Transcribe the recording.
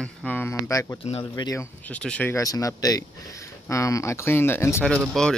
I'm back with another video just to show you guys an update. I cleaned the inside of the boat.